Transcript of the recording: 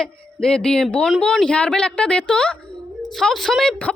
দে বোন বোন hair bell একটা দে তো, সব সময়।